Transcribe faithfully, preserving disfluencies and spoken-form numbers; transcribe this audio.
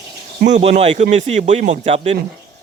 มือบ่น้อยคือเมสซี่บ่มีหม่องจับเด่น